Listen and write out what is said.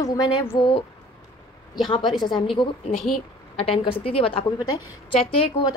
Women है वो यहाँ पर इस असेंबली को नहीं अटेंड कर सकती थी, बात आपको भी पता है। चैत्य को।